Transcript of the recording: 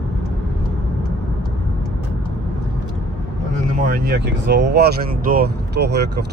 У мене немає ніяких зауважень до того, як